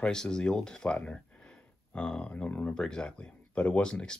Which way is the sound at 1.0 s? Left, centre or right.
Left.